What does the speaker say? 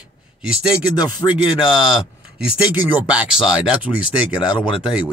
He's taking the friggin', he's taking your backside. That's what he's taking. I don't want to tell you what